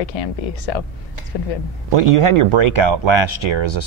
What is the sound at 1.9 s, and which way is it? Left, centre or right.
Speech, right.